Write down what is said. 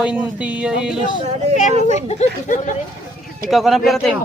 20 ya ilos. Ikaw, kanan pira, Tim?